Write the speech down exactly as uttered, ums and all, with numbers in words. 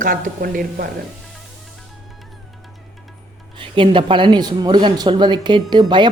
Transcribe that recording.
காத்து கொண்டிருப்பார்கள். இந்த பழனி முருகன் சொல்வதை கேட்டு பய.